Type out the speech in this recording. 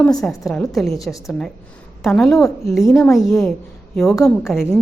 శాస్త్రాలు తెలియచేస్తున్నాయి. తనలో లీనమయ్యే యోగం.